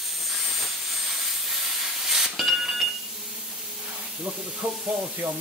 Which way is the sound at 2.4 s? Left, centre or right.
Centre.